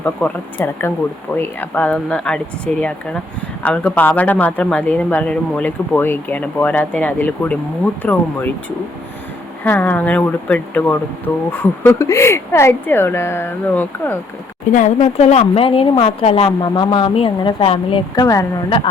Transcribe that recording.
അപ്പോൾ കുറച്ചിറക്കം കൂടിപ്പോയി. അപ്പോൾ അതൊന്ന് അടിച്ച് ശരിയാക്കണം. അവൾക്ക് പാവാട മാത്രം മതിയെന്നും പറഞ്ഞൊരു മൂലയ്ക്ക് പോയിരിക്കുകയാണ്. പോരാത്തതിന് അതിൽ കൂടി മൂത്രവും ഒഴിച്ചു. അങ്ങനെ ഉടുപ്പിട്ട് കൊടുത്തു. അച്ചോടാ നോക്ക് നോക്ക്. പിന്നെ അത് മാത്രമല്ല, അമ്മ അനിയന് മാത്രമല്ല, അമ്മമ്മ മാമി അങ്ങനെ ഫാമിലിയൊക്കെ വരണുണ്ട്.